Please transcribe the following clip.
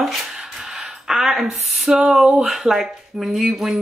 I am so like, when